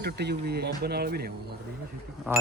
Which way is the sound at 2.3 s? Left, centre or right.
Centre.